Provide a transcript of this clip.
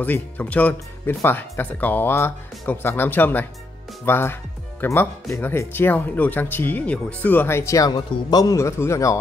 Gì trống trơn. Bên phải ta sẽ có cổng sạc nam châm này và cái móc để nó thể treo những đồ trang trí như hồi xưa hay treo con thú bông rồi các thứ nhỏ nhỏ.